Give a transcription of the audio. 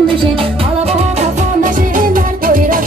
Нишин, қалабаҳо хафа нашин.